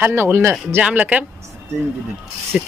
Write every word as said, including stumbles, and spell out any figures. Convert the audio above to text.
حالنا قلنا دي عامله كام؟ ستين جنيه.